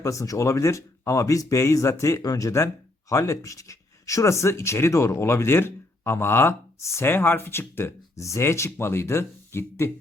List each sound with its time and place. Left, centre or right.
0.0 s speech: left
8.1 s speech: left